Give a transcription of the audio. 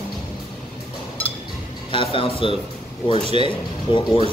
Half ounce of orgeat or.